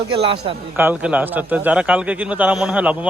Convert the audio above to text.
কালকে লাস্ট। কালকে লাস্ট, তো যারা কালকে কিনবে তারা মনে হয় লাভবান।